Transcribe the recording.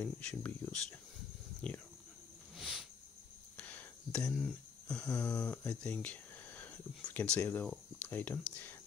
Should be used here. Then I think we can save the item.